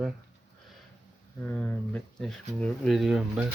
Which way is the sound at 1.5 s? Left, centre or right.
Centre.